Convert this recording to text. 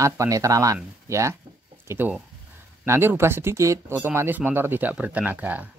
Penetralan ya, gitu. Nanti rubah sedikit, otomatis motor tidak bertenaga.